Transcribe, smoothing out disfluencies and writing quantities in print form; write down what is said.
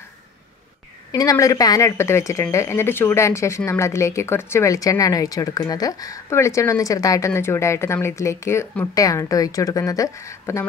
ഇനി നമ്മളൊരു പാൻ അടുപ്പത്ത് വെച്ചിട്ടുണ്ട്. എന്നിട്ട് ചൂടായതിന് ശേഷം നമ്മളതിലേക്ക് കുറച്ച് വെളിച്ചെണ്ണയാണ് ഒഴിച്ചു കൊടുക്കുന്നത്. അപ്പോൾ വെളിച്ചെണ്ണ ഒന്ന് ചെറുതായിട്ടൊന്ന് ചൂടായിട്ട് നമ്മളിതിലേക്ക് മുട്ടയാണ് കേട്ടോ ഒഴിച്ചു കൊടുക്കുന്നത്. അപ്പോൾ നമ്മൾ